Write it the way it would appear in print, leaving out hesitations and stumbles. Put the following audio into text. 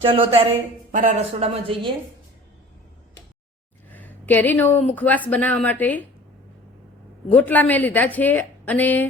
ચલો ત્યારે મારા રસોડામાં જઈએ. કેરીનો મુખવાસ બનાવવા માટે ગોટલા મેં લીધા છે અને